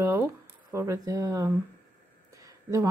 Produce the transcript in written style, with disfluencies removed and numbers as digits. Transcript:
Row for the